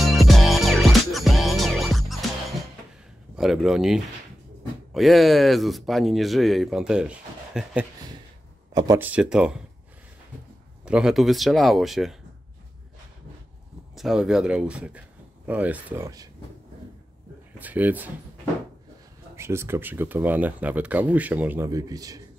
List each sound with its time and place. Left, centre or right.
0.0 s music: centre
3.3 s speech: centre
10.9 s speech: centre
13.9 s speech: centre
17.6 s speech: centre
19.3 s speech: centre